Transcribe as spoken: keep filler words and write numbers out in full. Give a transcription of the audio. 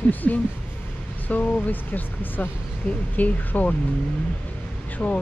You see? So whiskers kasa. Kei short. Short.